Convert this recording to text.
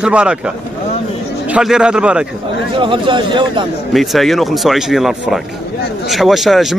البركة. شحال داير هاد البركة؟ 225 ألف فرانك. شحال واش؟